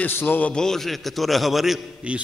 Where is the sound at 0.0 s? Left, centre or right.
Left.